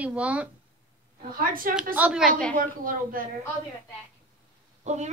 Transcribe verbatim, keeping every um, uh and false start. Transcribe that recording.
Won't. A hard surface will I'll be right back. probably work a little better. I'll be right back. We'll be